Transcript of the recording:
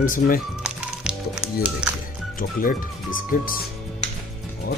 में। तो ये देखिए चॉकलेट, बिस्किट्स और।